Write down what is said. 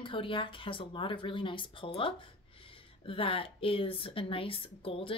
Kodiac has a lot of really nice pull-up that is a nice golden.